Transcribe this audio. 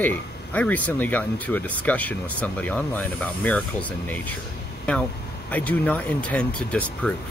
Hey, I recently got into a discussion with somebody online about miracles in nature. Now, I do not intend to disprove.